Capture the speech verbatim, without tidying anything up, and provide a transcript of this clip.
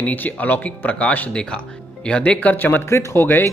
नीचे अलौकिक प्रकाश देखा। यह देखकर चमत्कृत हो गए।